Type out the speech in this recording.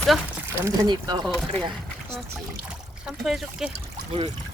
얌전히 또 그래야. 샴푸 해줄게. 물.